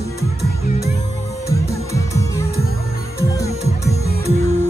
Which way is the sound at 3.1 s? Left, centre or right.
Centre.